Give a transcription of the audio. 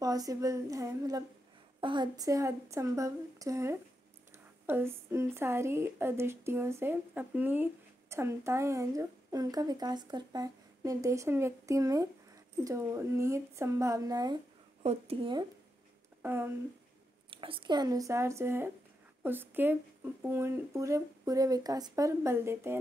Possible है, मतलब हद से हद संभव जो है और सारी दृष्टियों से अपनी क्षमताएं हैं जो उनका विकास कर पाए। निर्देशन व्यक्ति में जो निहित संभावनाएं होती हैं उसके अनुसार जो है उसके पूरे पूरे विकास पर बल देते हैं।